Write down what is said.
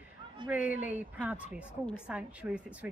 Really proud to be a school of sanctuaries. It's really